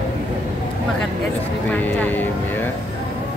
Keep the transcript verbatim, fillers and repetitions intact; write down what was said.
Makan es krim matcha. Ya.